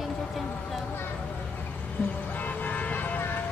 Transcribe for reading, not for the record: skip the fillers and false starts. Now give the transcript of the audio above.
យើងចូលចេញពីផ្លូវ។